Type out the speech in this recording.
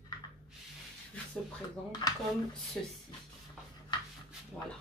Il se présente comme ceci. Voilà.